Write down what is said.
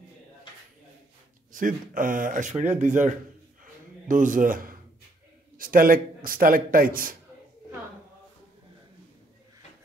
See, Ashwarya, these are those stalactites.